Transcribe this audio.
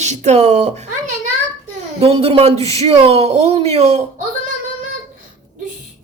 İşte o. Anne ne yaptın? Dondurman düşüyor. Olmuyor. O zaman onu düş.